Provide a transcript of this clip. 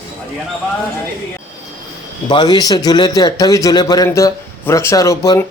22 जुलै ते 28 जुलैपर्यंत वृक्षारोपण.